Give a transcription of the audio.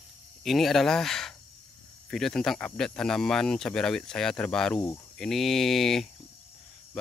Ini adalah video tentang update tanaman cabai rawit saya terbaru. Ini.